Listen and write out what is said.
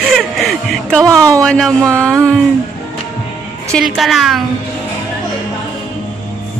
Kawawa naman. Chill ka lang.